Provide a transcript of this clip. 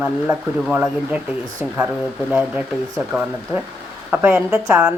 നല്ല കുരുമുളകിന്റെ ടേസ്റ്റും കറിവേപ്പിലേന്റെ ടേസ്റ്റൊക്കെ വന്നിട്ട്. അപ്പോൾ എന്റെ ചാനൽ.